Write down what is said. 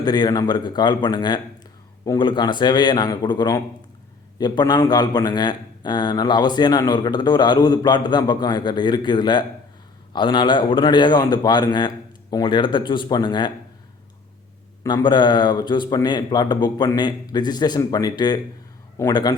தெரிகிற நம்பருக்கு கால் பண்ணுங்கள். உங்களுக்கான சேவையை நாங்கள் கொடுக்குறோம். எப்போனாலும் கால் பண்ணுங்கள். நல்ல அவசியமான இன்னொரு கிட்டத்தட்ட ஒரு 60 பிளாட்டு தான் பக்கம் இருக்குது இதில். அதனால் உடனடியாக வந்து பாருங்கள். உங்களோட இடத்த சூஸ் பண்ணுங்கள். நம்பரை சூஸ் பண்ணி பிளாட்டை புக் பண்ணி ரிஜிஸ்ட்ரேஷன் பண்ணிவிட்டு உங்களோட.